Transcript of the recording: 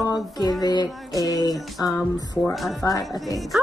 I'll give it a 4 out of 5, I think.